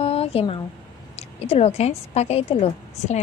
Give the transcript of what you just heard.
Ki mau. Itu loh guys, pakai itu loh.